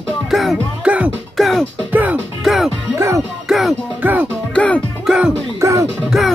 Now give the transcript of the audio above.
Go, go, go, go, go, go, go, go, go, go, go, go.